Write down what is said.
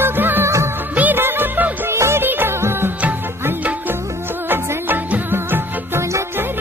విరహపు వేడిగా అల్లుకో జల్లగా తొలకరి.